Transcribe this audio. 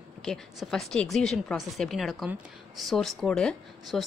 Okay, so first execution process எப்படி நடக்கும்? Source code.